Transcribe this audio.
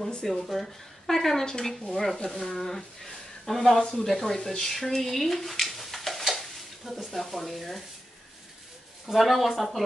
And silver, like I mentioned before. But I'm about to decorate the tree. Put the stuff on there, because I know once I put